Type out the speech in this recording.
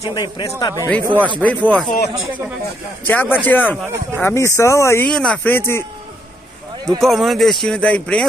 Time da imprensa tá bem. Bem forte, bem forte. Tiago Batiano, a missão aí na frente do comando desse time da imprensa.